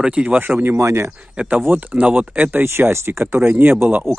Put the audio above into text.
Обратить ваше внимание, это вот на вот этой части, которой не было у